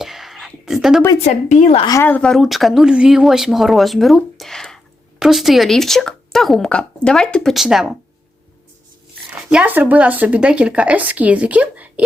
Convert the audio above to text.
Знадобиться біла гелева ручка 0,8 розміру, простий олівчик та гумка. Давайте почнемо. Я зробила собі декілька ескізиків. І